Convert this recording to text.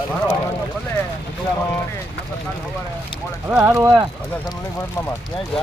હવે સારું હે.